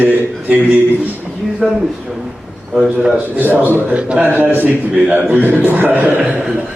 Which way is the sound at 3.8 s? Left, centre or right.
Right.